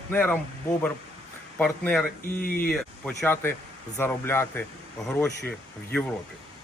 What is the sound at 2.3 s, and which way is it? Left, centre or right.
Speech, left.